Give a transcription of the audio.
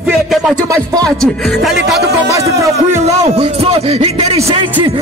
Ver quem morde mais forte. Tá ligado que eu mostro tranquilão, sou inteligente.